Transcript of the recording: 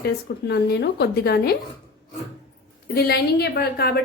వేసుకుంటున్నాను నేను కొద్దిగానే. ఇది లైనింగే కాబట్టి.